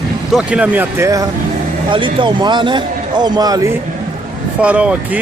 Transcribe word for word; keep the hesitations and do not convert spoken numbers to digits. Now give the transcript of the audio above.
Tô aqui na minha terra. Ali tá o mar, né? Olha o mar ali. Farol aqui.